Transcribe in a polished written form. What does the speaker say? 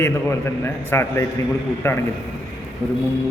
ചെയ്യുന്ന പോലെ തന്നെ സാറ്റലൈറ്റിനെയും കൂടി കൂട്ടുകയാണെങ്കിൽ ഒരു 300.